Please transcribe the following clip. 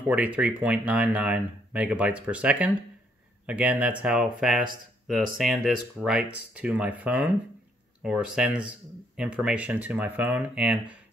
43.99 megabytes per second. Again, that's how fast the SanDisk writes to my phone or sends information to my phone. And